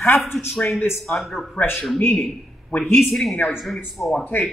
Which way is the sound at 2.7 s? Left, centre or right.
Left.